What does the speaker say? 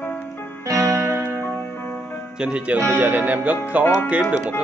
Trên thị trường bây giờ thì anh em rất khó kiếm được một cái.